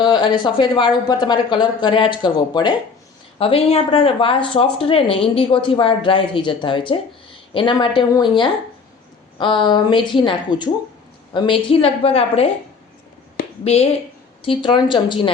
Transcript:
અને સફેદ વાળ ઉપર તમારે કલર કર્યા જ કરવો પડે. હવે અહીંયા આપણા વાળ સોફ્ટ રહે ને, ઇન્ડિગોથી વાળ ડ્રાય થઈ જતા હોય છે, એના માટે હું અહીંયા મેથી નાખું છું. મેથી લગભગ આપણે 2થી 3 ચમચી.